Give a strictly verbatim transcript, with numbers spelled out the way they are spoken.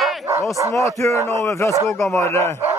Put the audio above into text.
Åssen var turen over fra Skogan, Varre?